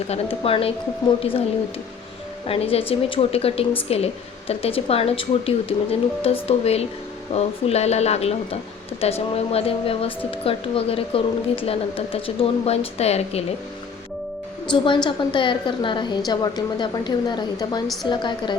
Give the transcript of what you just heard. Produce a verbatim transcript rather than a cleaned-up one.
कारण ते पानं खूप मोठी झाली होती. आणि ज्याचे मी छोटे कटिंग्स केले तर त्याची पानं छोटी होती, म्हणजे नुकतंच तो वेल फुलायला लागला होता. तर त्याच्यामुळे मध्ये व्यवस्थित कट वगैरे करून घेतल्यानंतर त्याचे दोन बंच तयार केले. जो बंच आपण तयार करणार आहे, ज्या बॉटलमध्ये आपण ठेवणार आहे, त्या बंचला काय करायचं?